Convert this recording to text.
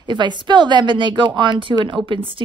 If I spill them and they go onto an open sticky